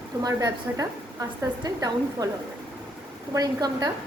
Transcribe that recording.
তোমার ব্যবসাটা আস্তে আস্তে ডাউনফল হবে, তোমার ইনকামটা।